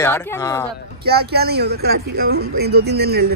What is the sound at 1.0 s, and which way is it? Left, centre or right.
Speech, right.